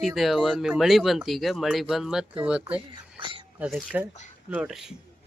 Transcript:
ಇದು ಒಮ್ಮೆ ಮಳಿ ಬಂತು, ಈಗ ಮಳಿ ಬಂದು ಮತ್ತೆ ಹೋತೆ. ಅದಕ್ಕೆ ನೋಡ್ರಿ.